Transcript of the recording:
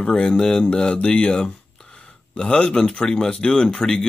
And then the husband's pretty much doing pretty good.